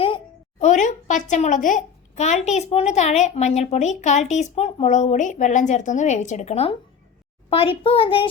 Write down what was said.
ഒരു പച്ചമുളക്, 1/4 ടീസ്പൂണിന് താഴെ മഞ്ഞൾപ്പൊടി, 1/4 ടീസ്പൂൺ മുളക് പൊടി, വെള്ളം ചേർത്തൊന്ന് വേവിച്ചെടുക്കണം. പരിപ്പ് വെന്തതിന്.